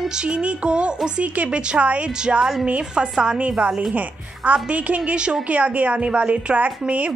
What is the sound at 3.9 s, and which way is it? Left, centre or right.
A woman's voice, right.